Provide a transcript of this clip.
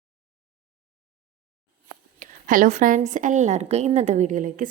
Hello friends, എല്ലാവർക്കും ഇന്നത്തെ വീഡിയോയിലേക്ക്.